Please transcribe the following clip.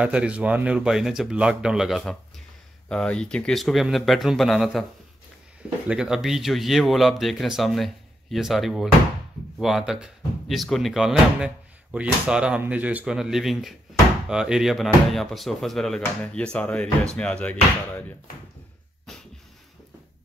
था रिजवान ने और भाई ने जब लॉकडाउन लगा था, ये क्योंकि इसको भी हमने बेडरूम बनाना था। लेकिन अभी जो ये वॉल आप देख रहे हैं सामने, ये सारी वॉल वहाँ तक इसको निकालना है हमने, और ये सारा हमने जो इसको ना लिविंग एरिया बनाना है, यहाँ पर सोफाज वगैरह लगाना है, ये सारा एरिया इसमें आ जाएगा, ये सारा एरिया।